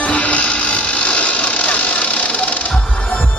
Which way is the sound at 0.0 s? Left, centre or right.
Left.